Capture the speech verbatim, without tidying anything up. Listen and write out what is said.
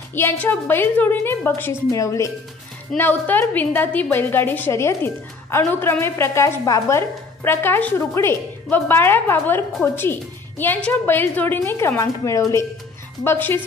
यांच्या बैलजोडीने बक्षीस मिळवले. नवतर बिंदाती बैलगाडी शर्यतीत अनुक्रमे प्रकाश बाबर, प्रकाश रुकडे व बाळा बाबर खोची यांच्या बैलजोडीने क्रमांक मिळवले. बक्षीस.